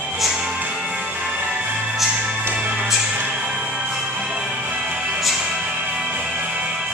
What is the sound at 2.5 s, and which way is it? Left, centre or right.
Music, right.